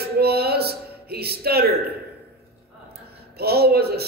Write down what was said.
Was he stuttered. Paul was a